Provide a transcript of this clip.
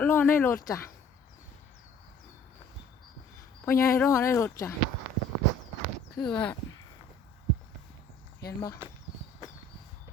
รอในรถจ้ะ พ่อใหญ่รอในรถจ้ะ คือว่า เห็นบ่